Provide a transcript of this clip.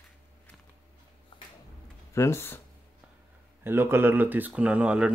Friends, yellow కలర్లో తీసుకున్నాను. Already.